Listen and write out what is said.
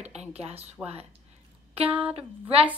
And guess what? God